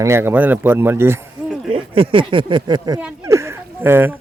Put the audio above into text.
งแรกก็บ่ทันได้ปลดหมดอยู่ เรียนอีหลีทั้ง เออ